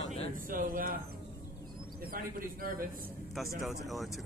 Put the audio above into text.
So, if anybody's nervous, That's Delta Ella.